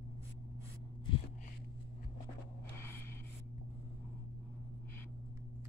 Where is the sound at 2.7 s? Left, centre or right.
Centre.